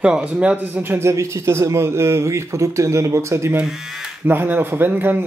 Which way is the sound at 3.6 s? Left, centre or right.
Centre.